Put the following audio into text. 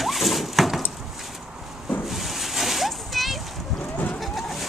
Is this safe?